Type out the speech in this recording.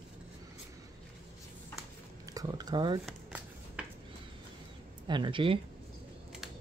Code card. Energy.